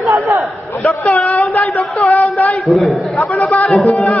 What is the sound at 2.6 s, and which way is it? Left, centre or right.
Speech, centre.